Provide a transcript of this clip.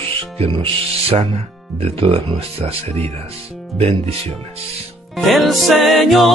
Que nos sana de todas nuestras heridas. Bendiciones. El Señor.